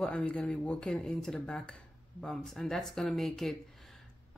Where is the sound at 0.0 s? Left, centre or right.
Centre.